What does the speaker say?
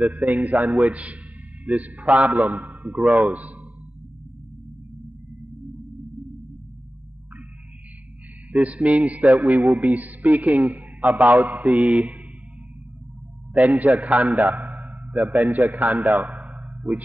The things on which this problem grows. This means that we will be speaking about the Benjakanda, which